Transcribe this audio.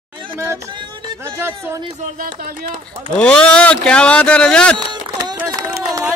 Match रजत सोनी, जोरदार तालियां। ओ क्या बात है रजत। रिक्वेस्ट करूंगा।